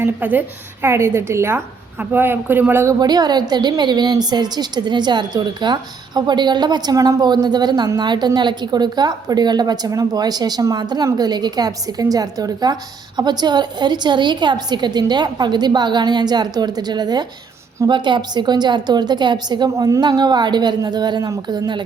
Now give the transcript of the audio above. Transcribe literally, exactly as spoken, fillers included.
ഞാനിപ്പോൾ അത് ആഡ് ചെയ്തിട്ടില്ല. അപ്പോൾ കുരുമുളക് പൊടി ഓരോരുത്തരുടെയും എരിവിനനുസരിച്ച് ഇഷ്ടത്തിന് ചേർത്ത് കൊടുക്കുക. അപ്പോൾ പൊടികളുടെ പച്ചമണം പോകുന്നത് വരെ നന്നായിട്ടൊന്ന് ഇളക്കി കൊടുക്കുക. പൊടികളുടെ പച്ചമണം പോയ ശേഷം മാത്രം നമുക്കിതിലേക്ക് ക്യാപ്സിക്കം ചേർത്ത് കൊടുക്കുക. അപ്പോൾ ഒരു ചെറിയ ക്യാപ്സിക്കത്തിന്റെ പകുതി ഭാഗമാണ് ഞാൻ ചേർത്ത് കൊടുത്തിട്ടുള്ളത്. അപ്പോൾ ക്യാപ്സിക്കം ചേർത്ത് കൊടുത്ത് ക്യാപ്സിക്കം ഒന്നങ്ങ് വാടി വരുന്നത് വരെ നമുക്കിതൊന്ന് ഇളക്കി.